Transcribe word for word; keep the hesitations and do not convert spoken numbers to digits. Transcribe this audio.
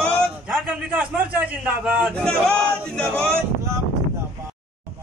झारखंड विकास मोर्चा जिंदाबाद जिंदाबाद जिंदाबाद।